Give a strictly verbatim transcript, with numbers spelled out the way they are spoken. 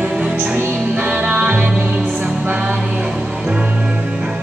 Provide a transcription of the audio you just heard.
Never dreamed that I'd meet somebody like you.